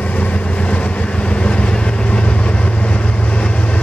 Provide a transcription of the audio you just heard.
(no speech)